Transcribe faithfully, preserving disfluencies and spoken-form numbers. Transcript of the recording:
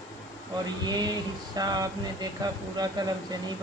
और ये हिस्सा आपने देखा पूरा कलम से नहीं।